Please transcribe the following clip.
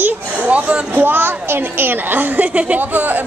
Guava, Gua, and Anna. Guava and